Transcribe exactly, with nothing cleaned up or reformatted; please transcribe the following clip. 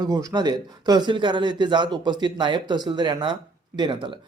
घोषणा देत तहसील कार्यालय येथे जात उपस्थित नायब तहसीलदार यांना देण्यात आलं.